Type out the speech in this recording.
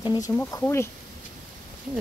Ces nws tsis muaj khub li.